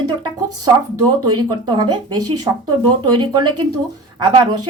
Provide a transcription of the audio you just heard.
কিন্তু একটা খুব সফট do তৈরি করতে হবে। বেশি শক্ত ডো তৈরি করলে কিন্তু আবার রসে।